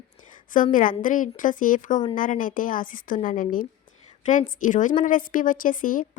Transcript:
So మీరందరూ ఇంట్లో సేఫ్గా ఉన్నారని అయితే ఆశిస్తున్నానండి. ఫ్రెండ్స్, ఈరోజు మన రెసిపీ వచ్చేసి